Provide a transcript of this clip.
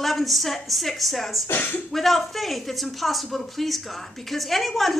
11:6 says, without faith it's impossible to please God, because anyone